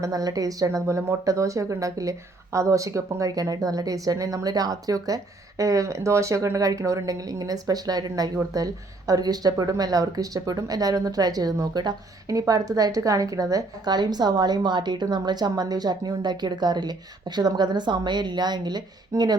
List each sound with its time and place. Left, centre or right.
0.0 s speech: right
0.9 s speech: right